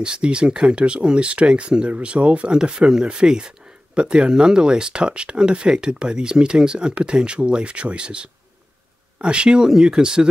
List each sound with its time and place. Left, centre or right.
0.0 s speech: right
1.9 s speech: right